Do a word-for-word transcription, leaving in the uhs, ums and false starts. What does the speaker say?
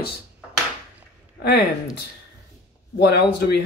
And what else do we